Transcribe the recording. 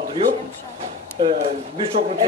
Birçok.